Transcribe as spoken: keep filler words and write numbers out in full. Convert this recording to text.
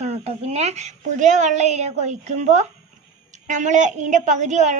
കേട്ടോ. പിന്നെ പുതിയ വെള്ളം ഇതിലേക്ക് ഒഴിക്കുമ്പോൾ നമ്മൾ ഇതിന്റെ പകുതി വെള്ളം.